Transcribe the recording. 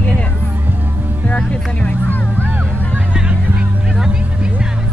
Get hit. They're our kids anyway.